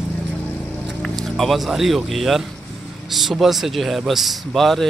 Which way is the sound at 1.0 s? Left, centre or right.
Centre.